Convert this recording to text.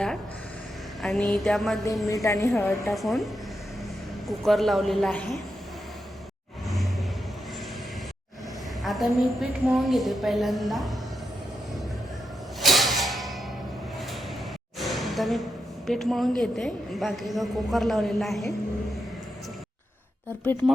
आणि त्यामध्ये मीठ आणि हळद टाकून कुकर लावलेला आहे. आता मी पीठ मळून घेते पहिल्यांदा. आता मी पीठ मळून घेते, बाकी का कुकर लावलेला आहे. तर पीठ.